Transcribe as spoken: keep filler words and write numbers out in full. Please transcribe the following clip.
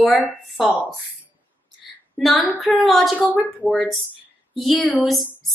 Or false. Non-chronological reports use